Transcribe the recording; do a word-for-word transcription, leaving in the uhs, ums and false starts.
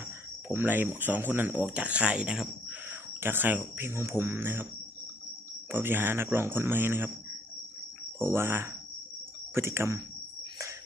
ผมไล่สองคนนั้นออกจากค่ายนะครับ จากค่ายเพลงของผมนะครับ ผมจะหานักร้องคนใหม่นะครับ เพราะว่า พฤติกรรม